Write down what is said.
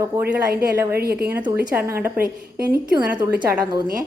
കോഴികൾ അതിന്റെ ഇല വഴിയൊക്കെ ഇങ്ങനെ തുള്ളിച്ചാടണം കണ്ടപ്പോഴേ എനിക്കും ഇങ്ങനെ തുള്ളിച്ചാടാൻ തോന്നിയേ.